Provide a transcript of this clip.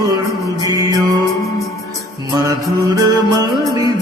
ഒഴുകിയോ മധുരമണി.